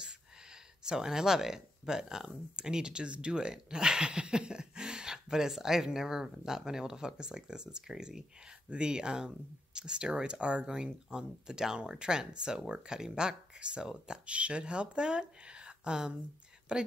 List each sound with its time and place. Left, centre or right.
0.8 s speech: centre